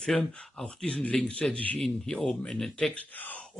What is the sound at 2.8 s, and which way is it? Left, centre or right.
Speech, left.